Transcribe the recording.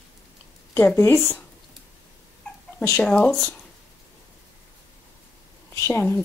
Debbie's, Michelle's, Shannon.